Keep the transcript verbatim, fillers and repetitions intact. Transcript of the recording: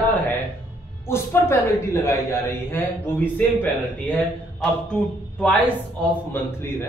है उस पर पेनल्टी लगाई जा रही है, वो भी सेम पेनल्टी है, up to twice of monthly rent.